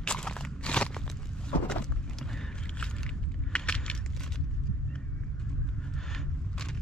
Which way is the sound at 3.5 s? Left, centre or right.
Left.